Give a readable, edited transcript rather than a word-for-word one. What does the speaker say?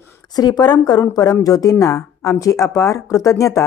श्री परम करुण परम ज्योतींना आमची अपार कृतज्ञता.